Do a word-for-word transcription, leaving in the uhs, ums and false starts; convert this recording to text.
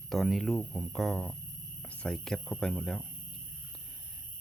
ตอนนี้ลูกผมก็ ใส่แก๊ปเข้าไปหมดแล้ว